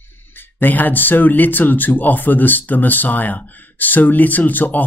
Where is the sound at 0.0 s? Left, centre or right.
Left.